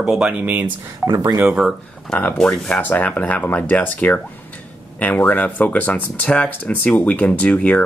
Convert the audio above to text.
By any means. I'm going to bring over a boarding pass I happen to have on my desk here, and we're going to focus on some text and see what we can do here.